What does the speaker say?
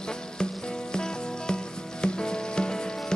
(no speech)